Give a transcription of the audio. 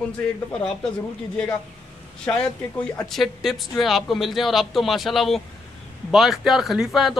उनसे एक दफ़ा राब्ता ज़रूर कीजिएगा, शायद कि कोई अच्छे टिप्स जो है आपको मिल जाएँ। और अब तो माशाल्लाह वो बाइख्तियार खलीफा हैं। तो।